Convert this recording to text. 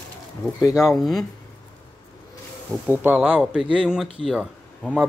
Vou pegar um. Vou pôr pra lá, ó. Peguei um aqui, ó. Vamos